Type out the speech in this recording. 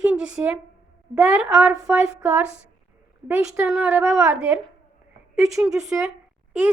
İkincisi, there are five cars. 5 tane araba vardır. Üçüncüsü, is